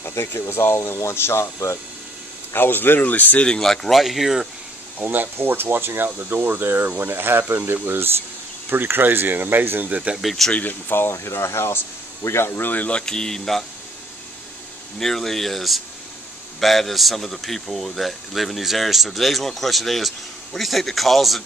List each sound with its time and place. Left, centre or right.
0.0 s speech: left
2.5 s speech: left
3.4 s speech: centre
4.0 s a man's voice: centre
4.9 s speech: right
10.1 s a man's voice: centre
10.5 s speech: left
11.0 s speech: left
12.7 s speech: left
13.0 s speech: centre
15.0 s a man's voice: centre